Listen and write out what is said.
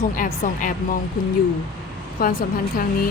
คงแอบส่องแอบมองคุณอยู่ ความสัมพันธ์ครั้งนี้